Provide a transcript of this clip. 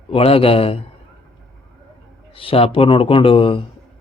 ಒಳಗೆ ಶಾಪೂರ್ ನೋಡಿಕೊಂಡು.